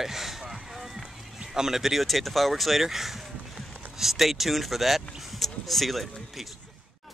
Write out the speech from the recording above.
I'm going to videotape the fireworks later. Stay tuned for that. See you later. Peace.